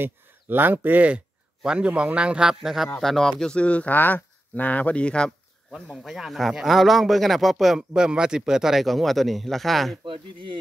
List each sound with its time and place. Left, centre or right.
0.0 s speech: right
1.6 s a man's voice: centre
2.6 s speech: centre
3.0 s speech: centre
3.5 s speech: left
3.9 s speech: left
6.0 s speech: centre